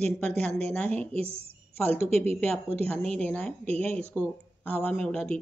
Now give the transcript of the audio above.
जिन पर ध्यान देना है। इस फालतू के बी पे आपको ध्यान नहीं देना है, ठीक है, इसको हवा में उड़ा दीजिए।